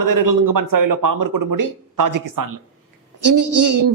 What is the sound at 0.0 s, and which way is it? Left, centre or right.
A man's voice, right.